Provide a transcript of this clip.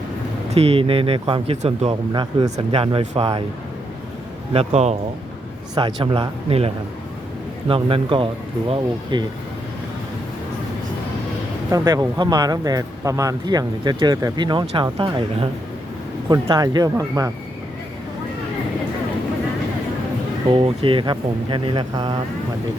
ที่ในความคิดส่วนตัวผมนะคือสัญญาณ Wi-Fi แล้วก็ สายชำระนี่แหละครับ นอกนั้นก็ถือว่าโอเค ตั้งแต่ผมเข้ามาตั้งแต่ประมาณเที่ยงเนี่ยจะเจอแต่พี่น้องชาวใต้นะฮะ คนใต้เยอะมากๆ โอเคครับผมแค่นี้แหละครับสวัสดี